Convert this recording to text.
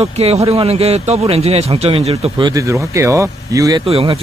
이렇게 활용하는 게 더블 엔진의 장점인지를 또 보여드리도록 할게요. 이후에 또 영상.